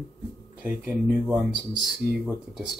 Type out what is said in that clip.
Take in new ones and see what the